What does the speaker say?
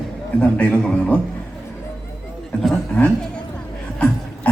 എന്താണ് ഡയലോഗ് പറഞ്ഞത്? എന്താണ്?